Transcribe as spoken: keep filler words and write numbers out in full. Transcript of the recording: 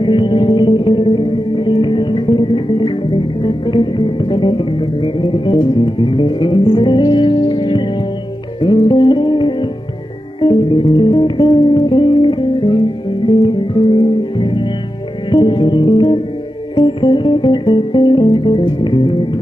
(no speech)